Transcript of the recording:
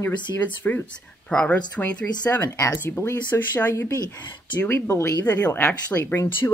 You receive its fruits. Proverbs 23:7, as you believe, so shall you be. Do we believe that he'll actually bring two